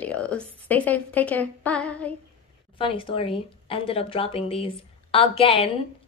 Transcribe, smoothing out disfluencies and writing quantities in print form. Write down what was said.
Videos. Stay safe, take care, bye. Funny story, ended up dropping these again.